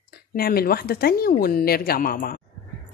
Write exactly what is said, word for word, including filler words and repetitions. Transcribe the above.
نعمل واحدة تانية ونرجع مع بعض.